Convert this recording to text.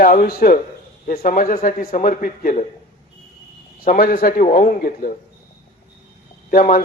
आयुष्य हे समाजासाठी समर्पित केलं, समाजासाठी वाहून घेतलं. त्या.